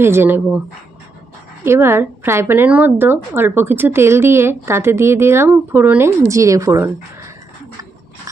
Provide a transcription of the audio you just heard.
ভেজে নেব। এবার ফ্রাই প্যানের মধ্যে অল্প কিছু তেল দিয়ে তাতে দিয়ে দিলাম ফোড়নে জিরে ফোড়ন।